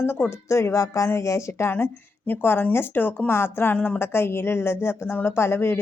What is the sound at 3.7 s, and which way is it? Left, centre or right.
Speech, centre.